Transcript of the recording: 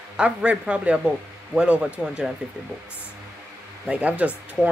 I've read probably about well over 250 books. Like, I've just torn.